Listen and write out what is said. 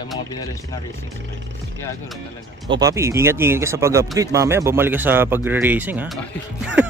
Mga binala siya ng racing specs. Kaya gano'n talaga. O papi, ingat-ingat ka sa pag-upgrade. Mamaya bumalik ka sa pagre-racing ha.